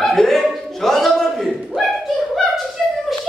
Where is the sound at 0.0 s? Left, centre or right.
Centre.